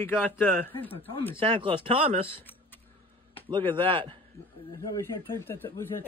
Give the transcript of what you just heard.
We got Santa Claus Thomas. Look at that.